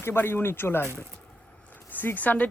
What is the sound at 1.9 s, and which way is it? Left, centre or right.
Speech, left.